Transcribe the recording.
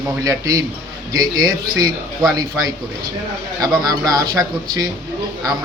মহিলা টিম যে AFC qualify করেছে এবং আমরা আশা করছি আমরা।